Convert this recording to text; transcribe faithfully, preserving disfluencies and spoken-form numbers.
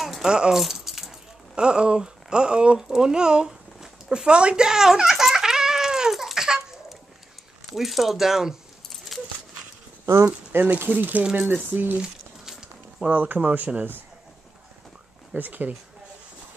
Uh-oh. Uh-oh. Uh-oh. Oh no. We're falling down! We fell down. Um, and the kitty came in to see what all the commotion is. There's Kitty.